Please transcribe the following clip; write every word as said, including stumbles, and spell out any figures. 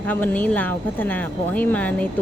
คะวันนี้ลาวพัฒนาขอให้มาในตัว